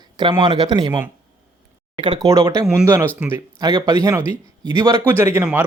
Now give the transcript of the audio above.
క్రమానుగత నియమం. ఇక్కడ కోడ్ ఒకటే ముందు అని వస్తుంది. అలాగే 15వది, ఇది వరకు జరిగిన మార్పు.